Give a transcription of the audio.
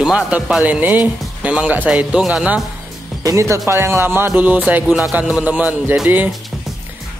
Cuma terpal ini memang nggak saya hitung karena ini terpal yang lama dulu saya gunakan teman-teman. Jadi